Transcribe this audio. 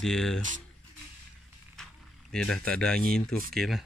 Dia dah tak ada angin tu, okey lah.